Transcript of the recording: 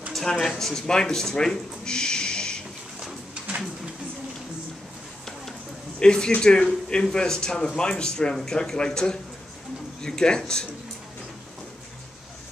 Tan x is minus 3. Shh. If you do inverse tan of minus 3 on the calculator, you get